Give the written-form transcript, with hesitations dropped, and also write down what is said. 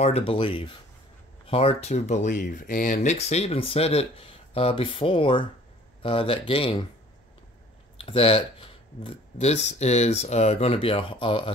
Hard to believe. Hard to believe. And Nick Saban said it before that game that this is going to be a